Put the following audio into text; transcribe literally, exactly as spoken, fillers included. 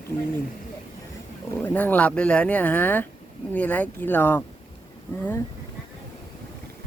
กิน โอ้ยนั่งหลับเลยเหรอเนี่ยฮะ ไม่มีอะไรกินหรอก ฮะ